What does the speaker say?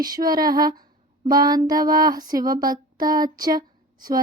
ఈశ్వరః బాంధవాః శివభక్తాశ్చ.